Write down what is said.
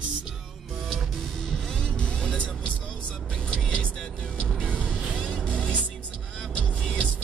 Slow-mo. When the tempo slows up and creates that new. He seems alive, though he is.